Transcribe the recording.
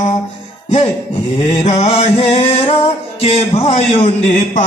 हे हेर हेर के भयो नेपाल।